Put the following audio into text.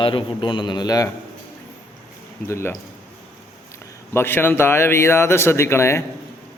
എല്ലാവരും ഫുഡ് കൊണ്ടുവന്നു അല്ലേ? ഇതില്ല. ഭക്ഷണം താഴെ വീഴാതെ ശ്രദ്ധിക്കണേ.